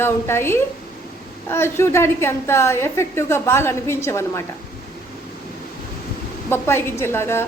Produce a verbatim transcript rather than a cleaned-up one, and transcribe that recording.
ఉంటాయి, చూడడానికి అంత ఎఫెక్టివ్గా బాగా అనిపించవు అనమాట. బొప్పాయి గింజలాగా.